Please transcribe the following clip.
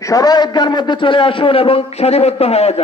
সবাই ঈদগাহের মধ্যে চলে আসুন এবং সারিবদ্ধ হয়ে যান।